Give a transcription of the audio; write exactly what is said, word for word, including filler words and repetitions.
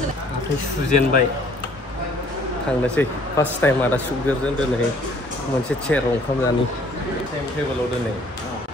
आखाइ सुजेनबाय, थांनोसै। First time आदा सुखबिरजों दिनै मोनसे चेयाराव ओंखाम जानि टाइम टेबोलाव दिनै।